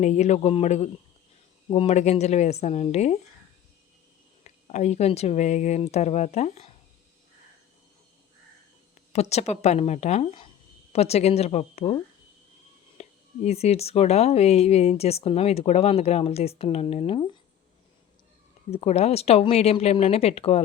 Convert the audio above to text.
నెయ్యిలో గుమ్మడి గింజలు వేసానండి. అవి కొంచెం వేగిన తర్వాత పుచ్చపప్పు అనమాట, పుచ్చగింజల పప్పు. ఈ సీడ్స్ కూడా వేయించేసుకుందాం. ఇది కూడా 100 గ్రాములు తీసుకున్నాను నేను. ఇది కూడా స్టవ్ మీడియం ఫ్లేమ్లోనే పెట్టుకోవాలి.